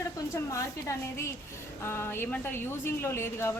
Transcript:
ఇక్కడ కొంచెం మార్కెట్ అనేది ఏమంటారు యూజింగ్లో లేదు కాబట్టి.